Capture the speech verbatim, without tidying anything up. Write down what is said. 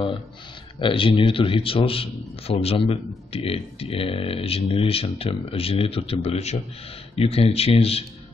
Uh, generator heat source, for example, the, uh, generation tem- generator temperature. You can change.